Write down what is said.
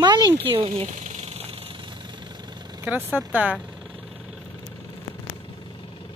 Маленькие у них. Красота.